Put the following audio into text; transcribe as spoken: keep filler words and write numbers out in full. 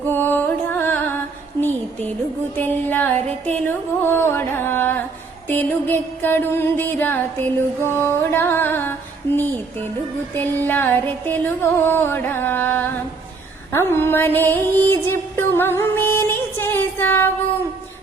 గోడా నీ తెలుగు తెల్లారె తెలుగోడా, తెలుగెక్కడుందిరా తెలుగోడా, నీ తెలుగు తెల్లారె తెలుగోడా. అమ్మనే ఈజిప్టు మమ్మీని చేసావు.